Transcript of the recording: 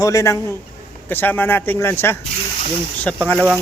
Huli ng kasama nating lansa, yung sa pangalawang.